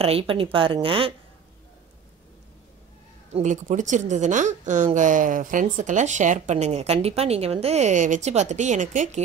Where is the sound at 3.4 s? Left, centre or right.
Right.